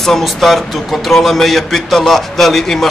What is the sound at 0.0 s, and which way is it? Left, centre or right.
A man's voice, centre.